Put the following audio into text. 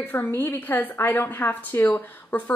For me, because I don't have to refer